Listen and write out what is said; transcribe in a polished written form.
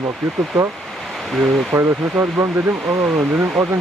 Bak YouTube'da paylaşmışlar. Ben dedim, "Aa," dedim az önce.